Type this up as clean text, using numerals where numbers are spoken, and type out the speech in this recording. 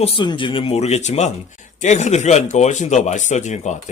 소스인지는 모르겠지만 깨가 들어가니까 훨씬 더 맛있어지는 것 같아요.